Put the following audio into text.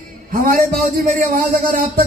हमारे बाबूजी, मेरी आवाज अगर आप तक।